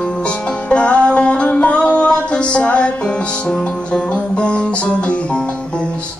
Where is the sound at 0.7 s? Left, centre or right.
Left.